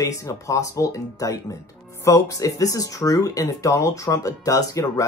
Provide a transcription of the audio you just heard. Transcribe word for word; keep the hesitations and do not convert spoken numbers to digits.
Facing a possible indictment. Folks, if this is true, and if Donald Trump does get arrested,